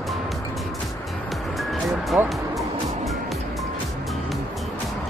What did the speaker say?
Ayun po.